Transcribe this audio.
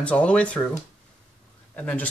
All the way through, and then just